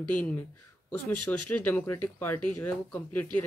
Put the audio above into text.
में, उसमें socialist democratic party जो है वो कम्प्लीटली।